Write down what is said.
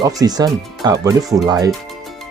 of Season A Wonderful Life.